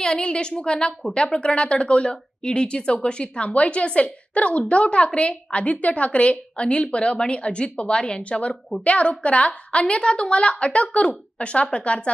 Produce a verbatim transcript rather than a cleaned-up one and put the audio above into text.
अनिल देशमुखांना खोट्या प्रकरणात अडकवलं. ईडीची चौकशी थांबवायची असेल तर उद्धव ठाकरे, आदित्य ठाकरे, अनिल परब आणि अजित पवार यांच्यावर खोटे आरोप करा, अन्यथा तुम्हाला अटक करू, अशा प्रकारचा.